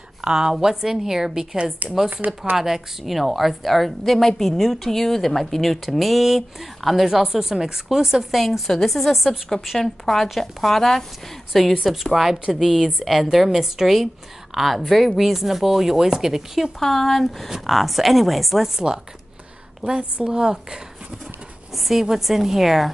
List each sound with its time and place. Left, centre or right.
0.2 s speech: centre
1.8 s speech: right
2.5 s a woman's voice: centre
8.4 s a woman's voice: centre
11.8 s a woman's voice: centre
16.8 s a woman's voice: centre
20.2 s speech: centre
21.7 s a woman's voice: centre